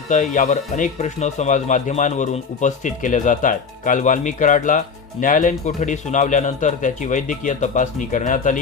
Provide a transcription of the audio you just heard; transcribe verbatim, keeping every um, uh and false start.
यावर अनेक प्रश्न समाज माध्यमांवरून उपस्थित केले जात आहेत. काल वाल्मिक कराडला न्यायालयीन कोठडी सुनावल्यानंतर त्याची वैद्यकीय तपासणी करण्यात आली.